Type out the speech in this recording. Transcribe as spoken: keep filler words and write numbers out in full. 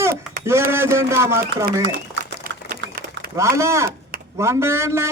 ఎర్ర జెండా మాత్రమే. రాలే వంద ఏళ్ళ.